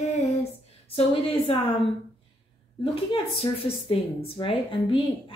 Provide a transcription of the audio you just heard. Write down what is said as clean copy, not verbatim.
So it is looking at surface things, right? And